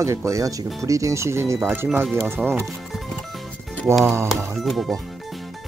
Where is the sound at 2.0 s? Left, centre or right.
Right.